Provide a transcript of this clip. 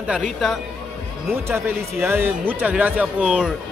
Santa Rita, muchas felicidades, muchas gracias por